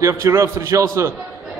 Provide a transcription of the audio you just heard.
Я вчера встречался.